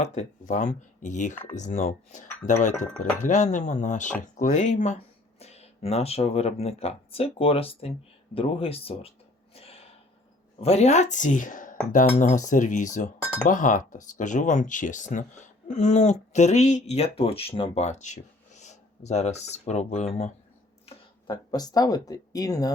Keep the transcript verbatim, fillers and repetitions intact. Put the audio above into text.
Вам їх знов. Давайте переглянемо наші клейма нашого виробника. Це Коростень, другий сорт. Варіацій даного сервізу багато, скажу вам чесно. Ну, три я точно бачив. Зараз спробуємо так поставити і на.